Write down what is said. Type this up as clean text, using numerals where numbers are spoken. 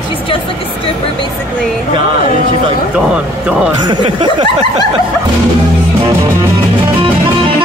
She's dressed like a stripper, basically. Yeah, and she's like, Don, Don.